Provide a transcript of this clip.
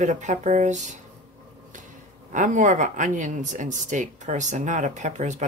Bit of peppers. I'm more of an onions and steak person, not a peppers, but